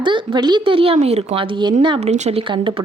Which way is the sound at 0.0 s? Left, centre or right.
Centre.